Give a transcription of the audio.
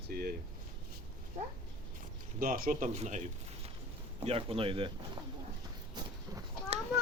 Цією? Що? Да, що там з нею? Як вона йде? Мама.